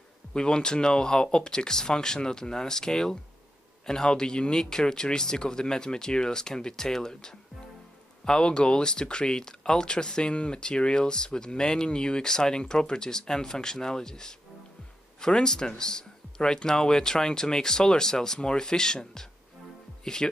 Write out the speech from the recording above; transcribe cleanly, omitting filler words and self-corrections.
We want to know how optics function at the nanoscale and how the unique characteristic of the metamaterials can be tailored. Our goal is to create ultra-thin materials with many new exciting properties and functionalities. For instance, right now we are trying to make solar cells more efficient. If you